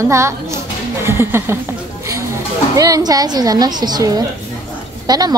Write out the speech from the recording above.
Thà. Đứa anh trai chỉ là nó xíu xíu. Bé nó.